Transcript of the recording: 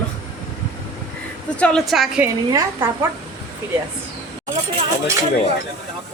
তো চলো চা খেয়ে নিই, হ্যাঁ, তারপর ফিরে আসছি।